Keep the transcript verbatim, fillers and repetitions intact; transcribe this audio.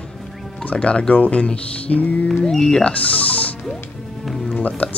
Because I gotta go in here, yes. And let that